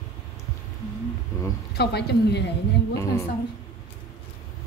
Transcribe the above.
Ừ. Không phải trong nghề nên em quết lên xong.